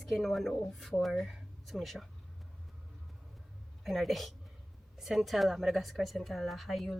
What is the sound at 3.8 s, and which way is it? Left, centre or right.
A woman's voice, centre.